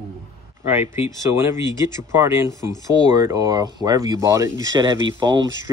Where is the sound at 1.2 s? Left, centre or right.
Centre.